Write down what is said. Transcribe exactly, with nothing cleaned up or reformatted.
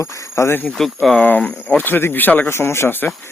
তাদের কিন্তু আহ, অর্থনৈতিক বিশাল একটা সমস্যা আছে।